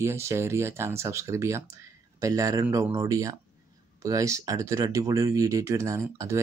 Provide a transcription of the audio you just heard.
Share ചെയ്യുക, channel subscribe ചെയ്യുക. അപ്പോൾ എല്ലാവരും ഡൗൺലോഡ് ചെയ്യുക. അപ്പോൾ ഗൈസ്, അടുത്തൊരു അടിപൊളി ഒരു വീഡിയോ ആയിട്ട് വരുന്നതാണ്. അതുവരെ.